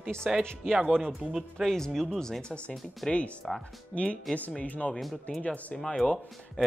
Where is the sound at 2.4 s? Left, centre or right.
Left.